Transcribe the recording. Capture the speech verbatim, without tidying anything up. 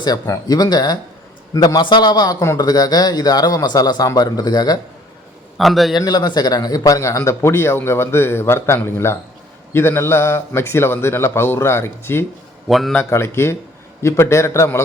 சேர்ப்போம். இவங்க இந்த மசாலாவாக ஆக்கணுன்றதுக்காக, இது அரவை மசாலா சாம்பாருன்றதுக்காக அந்த எண்ணெயில் தான் சேர்க்குறாங்க. இப்போ பாருங்கள், அந்த பொடி அவங்க வந்து வறுத்தாங்க இல்லைங்களா, இதை நல்லா மிக்சியில் வந்து நல்லா பவுடராக அரைச்சி ஒன்றா கலக்கி இப்போ டேரெக்டாக மிளகா.